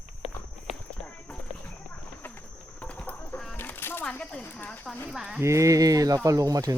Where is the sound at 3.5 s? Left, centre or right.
Left.